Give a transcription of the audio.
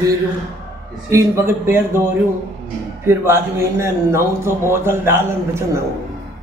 तीन बखत पैर धो रही हूँ, फिर बाद में इन्हें नहाऊँ तो बोतल डाल पछे नहाऊँ।